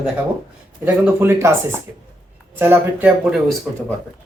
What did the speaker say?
দেখাবো। এটা কিন্তু ফুলি টাচ স্ক্রিন, চাইলে আপনি ট্যাব মোডে ইউজ করতে পারবেন।